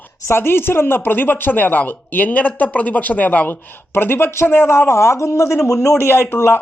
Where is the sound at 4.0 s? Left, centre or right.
Left.